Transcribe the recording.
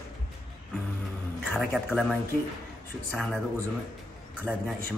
Harakat qilamanki, shu sahnada o'zimni qiladigan ishim.